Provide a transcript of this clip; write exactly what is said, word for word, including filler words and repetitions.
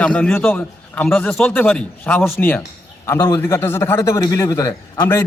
আমরা নিয়ত আমরা যে চলতে পারি সাহস নিয়ে, আমরা অধিকারটা যাতে খাটাতে পারি বিলের ভিতরে আমরা এই।